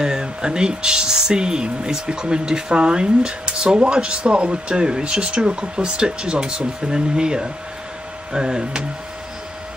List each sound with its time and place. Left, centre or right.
0.0 s speech: centre